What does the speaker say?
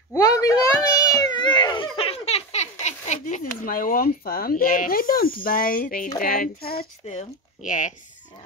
Wormy wormies! This is my worm farm. They don't bite. They You can don't. touch them. Yes. Yeah.